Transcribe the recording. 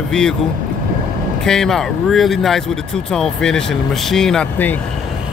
Vehicle came out really nice with the two-tone finish, and the machine, I think,